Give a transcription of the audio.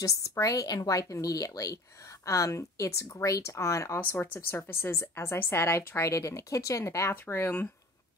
Just spray and wipe immediately. It's great on all sorts of surfaces. As I said, I've tried it in the kitchen, the bathroom.